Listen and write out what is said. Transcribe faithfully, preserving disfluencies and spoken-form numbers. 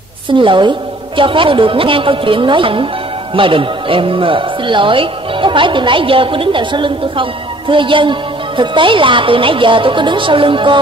Xin lỗi, cho phép tôi được ngắt ngang câu chuyện nói hẳn. Mai Đình, em... Xin lỗi, có phải từ nãy giờ cô đứng đằng sau lưng tôi không? Thưa dân, thực tế là từ nãy giờ tôi có đứng sau lưng cô.